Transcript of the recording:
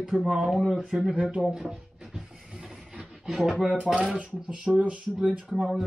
København 5,5 år. Det kunne godt være, at jeg bare skulle forsøge at cykle ind til København.